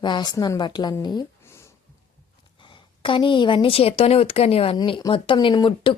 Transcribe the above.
వేస్తున్నాను బట్టలన్నీ. కానీ ఇవన్నీ చేత్తోనే ఉతికాను. ఇవన్నీ మొత్తం నేను.